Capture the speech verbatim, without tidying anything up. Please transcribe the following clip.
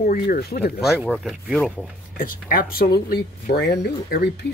Four years. Look at this. The Bright work is beautiful. It's absolutely brand new. Every piece.